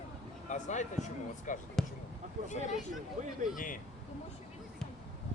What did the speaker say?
А знаєте чому? От скажете чому? Вибий. Ні. Тому що він.